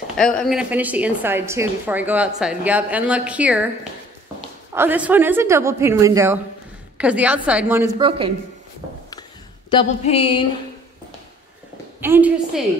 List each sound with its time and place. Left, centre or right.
0.2 s a woman's voice: centre
8.0 s speech: right
9.7 s speech: left
12.0 s a woman's voice: centre